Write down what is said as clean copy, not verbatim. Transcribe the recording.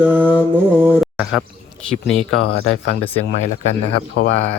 นะครับ คลิปนี้ก็ได้ฟังแต่เสียงไมค์แล้วกันนะครับ เพราะว่า